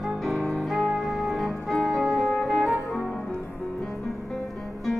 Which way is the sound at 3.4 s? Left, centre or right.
Left.